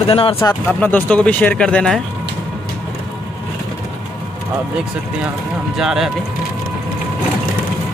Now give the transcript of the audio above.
देना और साथ अपना दोस्तों को भी शेयर कर देना है। आप देख सकते हैं यहाँ पे हम जा रहे हैं अभी।